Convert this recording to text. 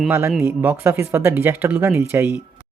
సినిమాలన్నీ బాక్సాఫీస్ వద్ద డిజాస్టర్లుగా నిలిచాయి.